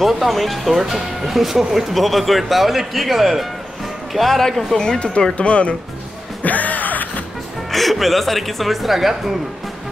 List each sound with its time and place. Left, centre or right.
0.0 s speech: centre
4.7 s speech: left
6.4 s music: left
7.7 s speech: centre